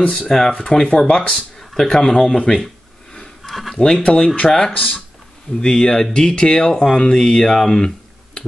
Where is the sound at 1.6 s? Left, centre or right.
Centre.